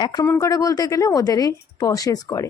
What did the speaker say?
আক্রমণ করে বলতে গেলে ওদেরই পসেস করে।